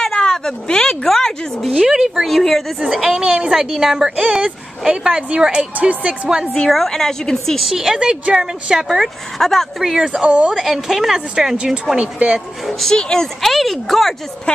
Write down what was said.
I have a big, gorgeous beauty for you here. This is Amy. Amy's ID number is 85082610, and as you can see, she is a German Shepherd, about 3 years old, and came in as a stray on June 25th. She is 80 gorgeous pounds.